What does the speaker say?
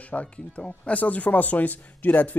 Achar aqui, então. Essas são as informações direto.